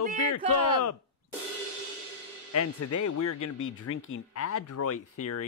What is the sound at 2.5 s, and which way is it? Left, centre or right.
Speech, left.